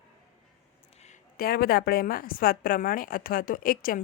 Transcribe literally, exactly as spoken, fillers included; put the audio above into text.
ત્યારબાદ આપણે એમાં સ્વાદ પ્રમાણે અથવા તો એક ચમચી.